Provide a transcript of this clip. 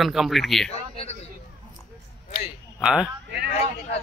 Run complete किए। हाँ।